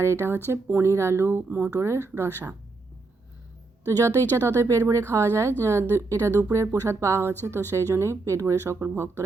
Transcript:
আর এটা হচ্ছে পনির আলু মটরের রসা। তো যত ইচ্ছা ততই পেট ভরে খাওয়া যায়। এটা দুপুরের প্রসাদ পাওয়া হচ্ছে, তো সেই জন্যই পেট ভরে সকল ভক্তরা।